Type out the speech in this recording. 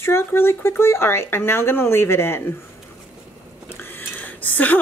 Stroke really quickly. All right, I'm now gonna leave it in. So